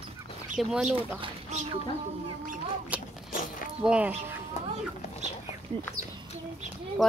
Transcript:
C'est moi là. Bon.